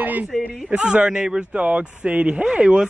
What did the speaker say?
Sadie. This is our neighbor's dog, Sadie. Hey, what's